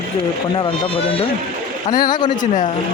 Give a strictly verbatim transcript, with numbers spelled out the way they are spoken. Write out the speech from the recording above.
కొన్నారంట present. అనేనా కొనిచ్చిందా?